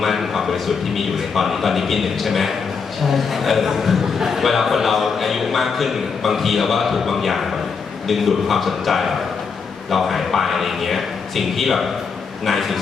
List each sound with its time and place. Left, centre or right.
0.0 s a man's voice: centre